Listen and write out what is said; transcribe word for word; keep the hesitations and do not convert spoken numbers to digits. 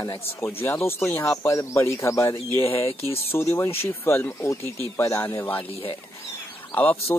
Next को। जी हाँ दोस्तों, यहाँ पर बड़ी खबर ये है कि Suryavanshi film O T T पर आने वाली है। अब आप सोच।